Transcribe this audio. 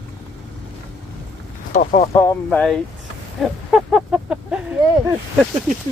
Oh, mate. Yeah.